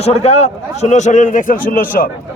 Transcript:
টাকা, 1600 দেখছেন, 1600।